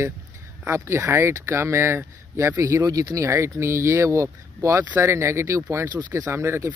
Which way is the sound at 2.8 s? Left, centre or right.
Right.